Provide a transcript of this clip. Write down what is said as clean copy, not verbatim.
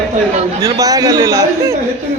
ನಿನ್ನ ಬಾಯಾಗಲ್ಲಿಲ್ಲ. ಹೆಚ್ಚಿನ.